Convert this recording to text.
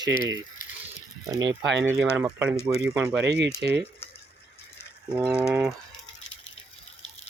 છે. અને ફાઇનલી મારા મગફળીની બોરીઓ પણ ભરાઈ ગઈ છે. હું.